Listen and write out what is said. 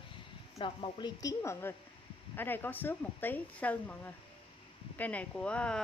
Đọt 1 ly 9 mọi người. Ở đây có xước một tí sơn mọi người. Cây này của.